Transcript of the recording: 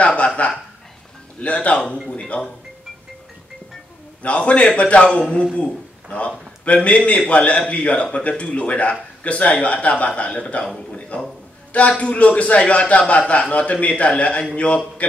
ဘာသာလဲတောက်မူပူနေတော့နော်ခုနေပတောက်မူပူနော်ပမေမေပွာလဲအပလီရတော့ပကတုလိုဝဲတာကဆယောအတဘာသာလဲပတောက်မူပူနေနော်တာတူလိုကဆယောအတဘာသာနော်တမေတလဲအညောက။